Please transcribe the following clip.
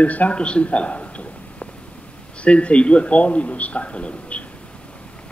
Condensato senza l'altro. Senza i due poli non scatta la luce.